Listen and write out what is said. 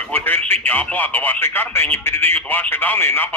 Вы совершите оплату вашей картой, они передают ваши данные на